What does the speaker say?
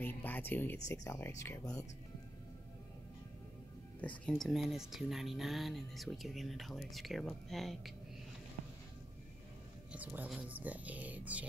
Buy two and get $6 extra care bucks. The Skin to Men is $2.99, and this week you're getting a dollar extra care buck back, as well as the Eggs.